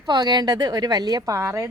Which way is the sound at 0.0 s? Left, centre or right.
Right.